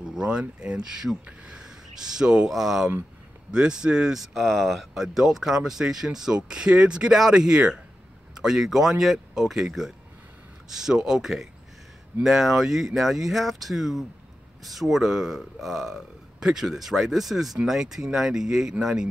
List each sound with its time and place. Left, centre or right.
0.1 s speech: centre